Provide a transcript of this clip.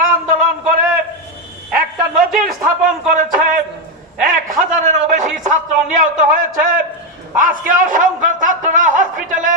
আন্দোলন করে একটা নজির স্থাপন করেছে। 1000-এরও বেশি ছাত্র নিহত হয়েছে। আজকে অসংখ্য ছাত্ররা হসপিটালে।